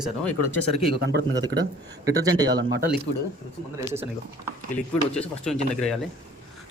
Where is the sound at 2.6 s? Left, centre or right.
Right.